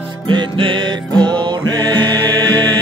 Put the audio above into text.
Mende pone.